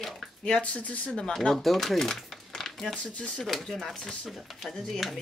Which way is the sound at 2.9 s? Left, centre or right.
Left.